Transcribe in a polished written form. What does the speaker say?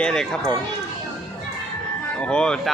เลยครับผม โอ้โห